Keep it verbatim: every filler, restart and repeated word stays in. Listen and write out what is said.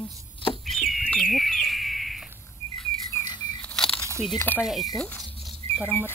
Init. Pwede pa kaya ito? Parang